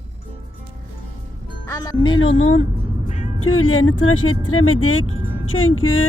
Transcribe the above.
Melo'nun tüylerini tıraş ettiremedik. Çünkü